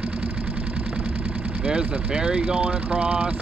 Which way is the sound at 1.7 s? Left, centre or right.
Centre.